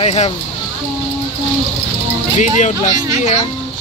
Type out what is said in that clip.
I have videoed last year.